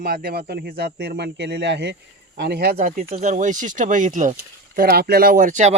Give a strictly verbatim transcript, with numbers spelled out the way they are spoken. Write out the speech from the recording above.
माध्यमातून ही जात निर्माण केलेली आहे आणि ह्या जातीचं जर वैशिष्ट्य बघितलं तर आपल्याला वरच्या.